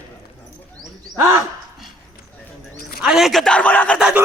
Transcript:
हा, अरे गद्दारपणा करताय तुम्ही.